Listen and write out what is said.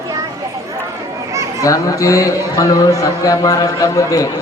जानूचे followers अख्ख्या महाराष्ट्रामध्ये.